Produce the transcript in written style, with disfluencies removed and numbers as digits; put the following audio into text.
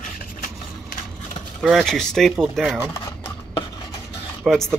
They're actually stapled down, but it's the